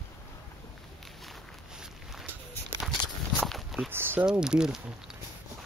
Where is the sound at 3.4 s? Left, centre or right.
Centre.